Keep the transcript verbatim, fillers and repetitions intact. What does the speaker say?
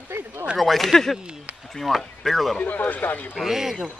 Here you go, wifey. Which one you want? Big or little? The first time you big.